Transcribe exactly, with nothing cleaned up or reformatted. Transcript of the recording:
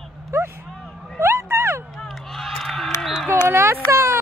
Uy! What the? Golazo!